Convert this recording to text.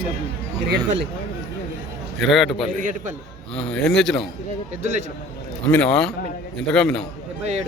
ఎర్రగట్టుపల్లి. ఎర్రగట్టుపల్లి. ఎర్రగట్టుపల్లి. ఏం తెచ్చినావు? ఎద్దులు తెచ్చినాం. అమ్మినావా? ఎంతకు అమ్మినావు? 77.